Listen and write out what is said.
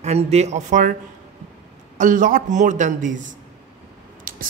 And they offer a lot more than these.